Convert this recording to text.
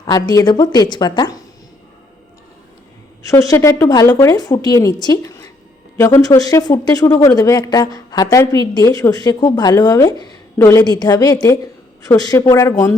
আর দিয়ে দেবো তেজপাতা। সর্ষেটা একটু ভালো করে ফুটিয়ে নিচ্ছি। যখন সর্ষে ফুটতে শুরু করে দেবে, একটা হাতার পিঠ দিয়ে সর্ষে খুব ভালোভাবে ডলে দিতে হবে, এতে সর্ষে পোড়ার গন্ধ।